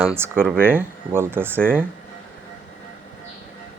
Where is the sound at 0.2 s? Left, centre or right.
Centre.